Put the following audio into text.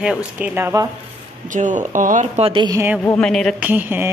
है। उसके अलावा जो और पौधे हैं वो मैंने रखे हैं।